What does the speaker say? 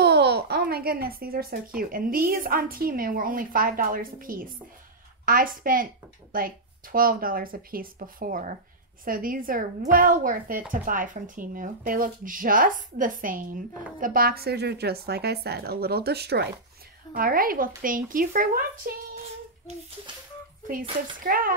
Oh my goodness, these are so cute. And these on Temu were only $5 a piece. I spent like $12 a piece before. So these are well worth it to buy from Temu. They look just the same. The boxes are just, like I said, a little destroyed. All right, well, thank you for watching. Please subscribe.